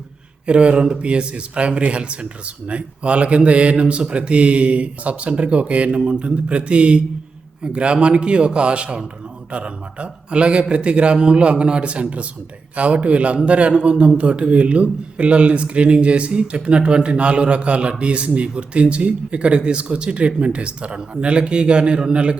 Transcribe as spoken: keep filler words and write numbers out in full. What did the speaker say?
ఇరవై రెండు PHCs, primary health centres ఉన్నాయి. వాళ్ళ కింద ఏఎన్ఎంస్, ప్రతి సబ్ సెంటర్కి ఒక ఏఎన్ఎం ఉంటుంది. ప్రతి గ్రామానికి ఒక ఆశ ఉంటారు ఉంటారనమాట. అలాగే ప్రతి గ్రామంలో అంగన్వాడీ సెంటర్స్ ఉంటాయి. కాబట్టి వీళ్ళందరి అనుబంధంతో వీళ్ళు పిల్లల్ని స్క్రీనింగ్ చేసి చెప్పినటువంటి నాలుగు రకాల డీస్ని గుర్తించి ఇక్కడికి తీసుకొచ్చి ట్రీట్మెంట్ ఇస్తారనమాట. నెలకి కానీ రెండు నెలలకి.